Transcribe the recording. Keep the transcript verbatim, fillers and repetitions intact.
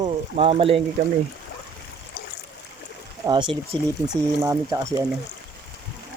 Mamalengke kami. Ah, silip-silipin si Mami tsaka si ano.